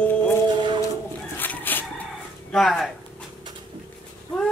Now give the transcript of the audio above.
Dai.